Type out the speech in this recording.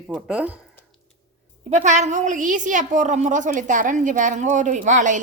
போட்டு இப்போ பாருங்க, உங்களுக்கு ஈஸியாக போடுற முறை சொல்லித்தரேன். இங்கே பாருங்க, ஒரு வாழை.